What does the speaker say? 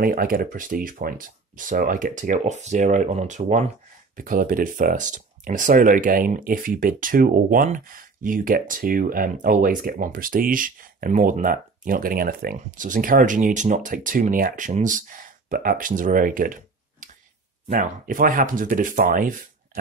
I get a prestige point. So I get to go off 0 on onto 1 because I bidded first. In a solo game, if you bid 2 or 1, you get to always get 1 prestige, and more than that, you're not getting anything. So it's encouraging you to not take too many actions, but actions are very good. Now, if I happen to have bidded 5,